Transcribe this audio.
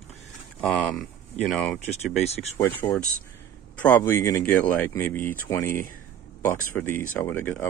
You know, just your basic sweat shorts. Probably gonna get like maybe 20 bucks for these, I would